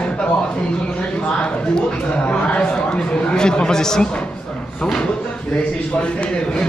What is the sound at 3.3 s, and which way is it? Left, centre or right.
Speech, centre.